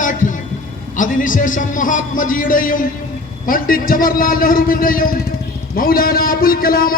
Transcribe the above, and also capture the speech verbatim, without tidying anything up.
അതിനുശേഷം മഹാത്മജിയുടെയും പണ്ഡിറ്റ് ജവഹർലാൽ നെഹ്റുവിന്റെയും മൗലാന അബുൽ കലാം.